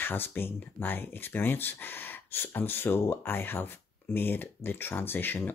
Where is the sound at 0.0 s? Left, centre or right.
Left.